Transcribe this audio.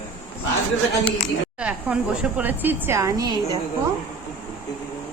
এখন বসে পড়েছি চা নিয়ে, এই দেখো।